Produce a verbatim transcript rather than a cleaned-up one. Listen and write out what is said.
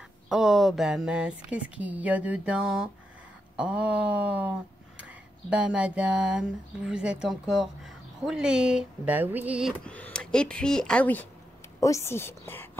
Oh, bah mince, qu'est-ce qu'il y a dedans? Oh, bah madame, vous êtes encore roulée. Bah oui. Et puis, ah oui, aussi.